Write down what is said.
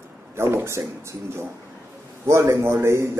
有60%佔咗。我話另外你。